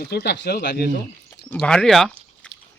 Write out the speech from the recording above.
तू टाकशील भाजीचो. भारी हा.